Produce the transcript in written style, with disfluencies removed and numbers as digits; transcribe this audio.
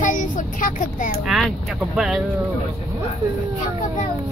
For Taco Bell. Ah, Taco Bell. Taco Bell.